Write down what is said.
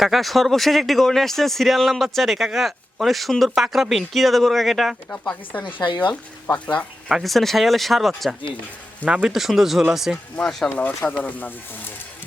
কাকা সর্বশেষ একটি গরু নিয়ে আসছেন সিরিয়াল নাম্বার 4-এ। কাকা অনেক সুন্দর পাকড়া পিন, কি জাতের গরু কাকা এটা? এটা পাকিস্তানি শাহিওয়াল পাকড়া। পাকিস্তানি শাহিওয়ালের ষাঁড় বাচ্চা। জি জি। নাভি তো সুন্দর ঝোল আছে। মাশাআল্লাহ, অসাধারণ নাভি কম্বল।